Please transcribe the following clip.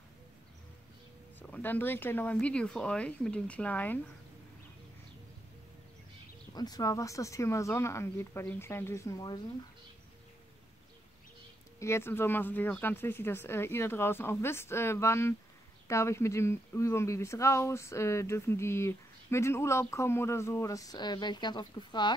So, und dann drehe ich gleich noch ein Video für euch mit den Kleinen. Und zwar, was das Thema Sonne angeht bei den kleinen süßen Mäusen. Jetzt im Sommer ist natürlich auch ganz wichtig, dass ihr da draußen auch wisst, wann darf ich mit den Reborn-Babys raus, dürfen die mit in den Urlaub kommen oder so. Das werde ich ganz oft gefragt.